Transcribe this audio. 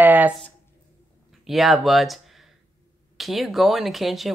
Yes. Yeah, but can you go in the kitchen?